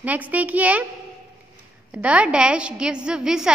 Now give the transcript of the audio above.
Next देखिए, the dash gives whistle.